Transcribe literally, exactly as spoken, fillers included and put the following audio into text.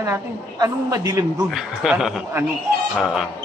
Natin, anong madilim dun? Anong ano? Ah.